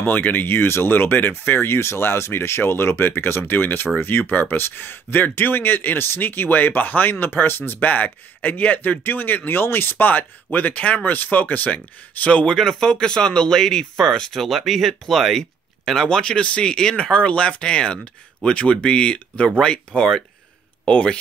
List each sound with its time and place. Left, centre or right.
0.0 s speech: left
7.8 s speech: left
12.5 s speech: centre